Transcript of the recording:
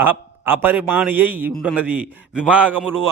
అపరిమాణి అయి ఉండున్నది. విభాగములు.